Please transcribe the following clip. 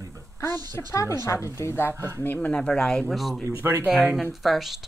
I Paddy had to do that with me whenever I was He was very kind. Learning first.